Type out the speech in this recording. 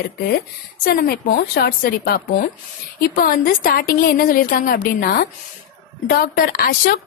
இருக்கு. ஸோ நம்ம இப்போ ஷார்ட் ஸ்டோரி பார்ப்போம். இப்போ வந்து ஸ்டார்டிங்ல என்ன சொல்லியிருக்காங்க அப்படின்னா, டாக்டர் அசோக்.